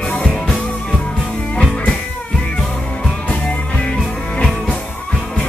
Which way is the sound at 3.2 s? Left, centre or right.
Left.